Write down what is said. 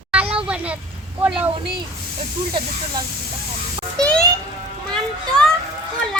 পোলাও বানা পোলাও। ওই টুলটা দুটো লাল টুলটা খালি। মাংস পোলাও।